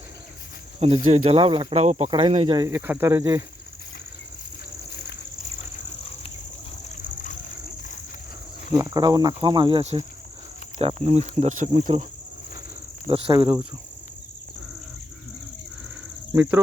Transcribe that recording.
અને જે જલાવ લાકડાઓ પકડાઈ નહીં જાય એ ખાતરે જે લાકડાઓ નાખવામાં આવ્યા છે તે આપને દર્શક મિત્રો દર્શાવી રહ્યું છું. મિત્રો.